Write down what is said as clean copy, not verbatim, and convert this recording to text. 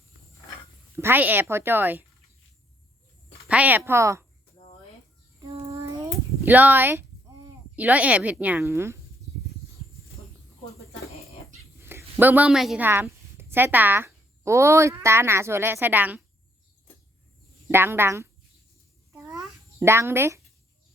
ไพ่แอบพอจอยไพ่แอบพอ อีลอย อีลอยแอบเห็ดหยัง คนไปจังแอบ เบิ่งเบิ่งแม่สิถามใส่ตา โอ้ย ตาหนาสวยแล้วใส่ดัง ดังดัง ดังเด้